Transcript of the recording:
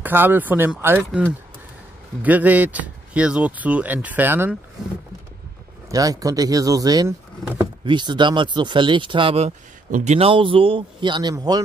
Kabel von dem alten Gerät hier so zu entfernen. Ja, ich konnte hier so sehen, wie ich sie damals so verlegt habe. Und genauso hier an dem Holm.